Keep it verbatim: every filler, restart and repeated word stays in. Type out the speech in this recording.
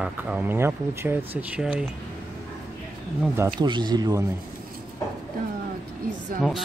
Так, а у меня получается чай. Ну да, тоже зеленый. Так, и за Ну,